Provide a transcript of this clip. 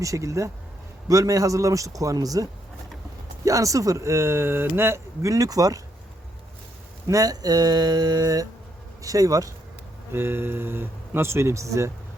Bir şekilde bölmeye hazırlamıştık kovanımızı. Yani sıfır, ne günlük var ne şey var. Nasıl söyleyeyim size?